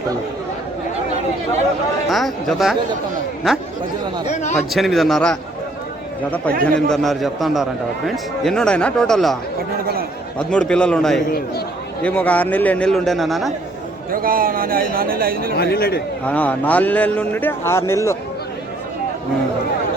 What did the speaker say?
జత 18.5. జత 18.5 చెప్తాండారంట ఫ్రెండ్స్. ఎన్ని ఉన్నాయినా టోటల్? 13 పిల్లలు ఉన్నాయి. ఏమో ఒక 6 నెలలు 7 నెలలు ఉండేనా నాన్న? 4 నెలలు నుండి 6 నెలలు.